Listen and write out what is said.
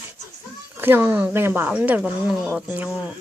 그냥 마음대로 만드는 거거든요.